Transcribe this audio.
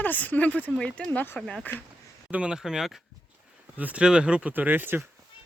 Зараз ми будемо йти на Хом'як. Йдемо на Хом'як. Зустріли групу туристів.